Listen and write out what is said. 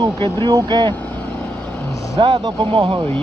Дрюки-дрюки. За допомогою.